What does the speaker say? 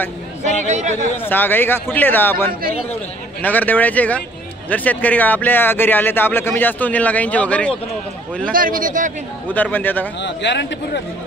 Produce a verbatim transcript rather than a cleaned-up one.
सहा गाई का? कुठले दा आपण? नगर देवळ्याचे का? जर शेतकरी का आपल्या घरी आले तर आपलं कमी जास्त होऊन जाईल ना गाईंचे वगैरे? होईल ना? उधार पण देता का? गॅरंटी पूर्ण.